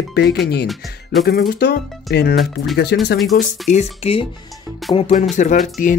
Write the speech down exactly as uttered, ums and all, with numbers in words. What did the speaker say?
pequeñín. Lo que me gustó en las publicaciones, amigos, es que, como pueden observar, tiene